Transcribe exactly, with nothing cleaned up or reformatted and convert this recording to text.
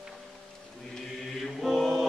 We